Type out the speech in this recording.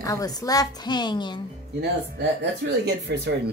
I was left hanging. You know, that's really good for Sword and